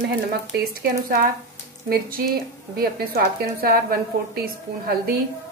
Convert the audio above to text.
है नमक टेस्ट के अनुसार, मिर्ची भी अपने स्वाद के अनुसार, 1/4 टीस्पून हल्दी।